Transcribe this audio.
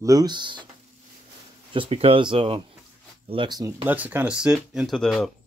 loose, just because it lets it kind of sit into the